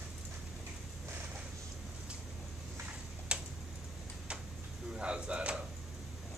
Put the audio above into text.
Who has that up?